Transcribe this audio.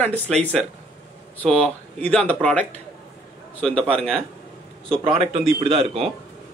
And slicer. So இது அந்த product. So இந்த பாருங்க. ஸோ ப்ராடக்ட் வந்து இப்படி தான் இருக்கும்.